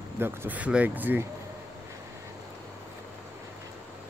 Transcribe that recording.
Dr. Flexi.